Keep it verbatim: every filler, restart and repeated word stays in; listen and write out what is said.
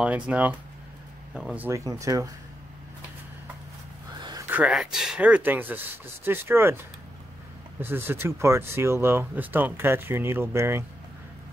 Lines now. That one's leaking too. Cracked. Everything's just, just destroyed. This is a two-part seal though. This don't catch your needle bearing.